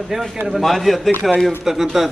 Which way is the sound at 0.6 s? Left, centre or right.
Centre.